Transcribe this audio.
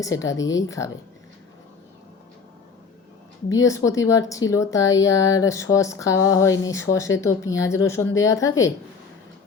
সেটা দিয়েই খাবে। বৃহস্পতিবার ছিল, তাই আর সস খাওয়া হয়নি। সসে তো পেঁয়াজ রসুন দেওয়া থাকে।